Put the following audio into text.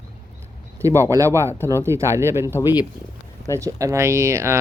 ที่บอกไปแล้วว่าถนนสี่สายนี่จะเป็นทวีป ใน